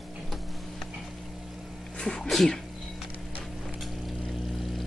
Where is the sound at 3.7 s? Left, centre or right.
Centre.